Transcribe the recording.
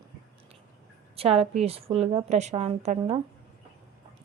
చాలా పీస్ఫుల్గా, ప్రశాంతంగా.